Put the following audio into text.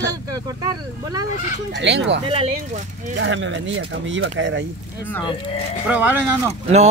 Cortar volado ese chunche. La lengua. De la lengua. Ya se me venía, que me iba a caer ahí. No. Probalo, enano. No.